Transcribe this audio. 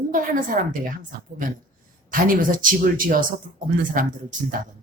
뭔가를 하는 사람들이에요. 항상 보면 다니면서 집을 지어서 없는 사람들을 준다든지.